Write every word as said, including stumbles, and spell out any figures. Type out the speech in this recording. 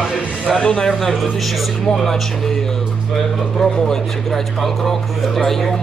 В году, наверное, в две тысячи седьмом начали пробовать играть панк-рок втроем.